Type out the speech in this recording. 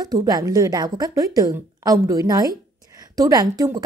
Thủ đoạn lừa đảo của các đối tượng, ông Đuổi nói. Thủ đoạn chung của.